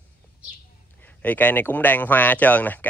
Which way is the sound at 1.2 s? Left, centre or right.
Left.